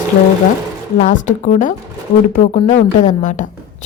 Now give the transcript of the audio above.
స్లోగా లాస్ట్ కూడా ఊడిపోకుండా ఉంటుంది అన్నమాట.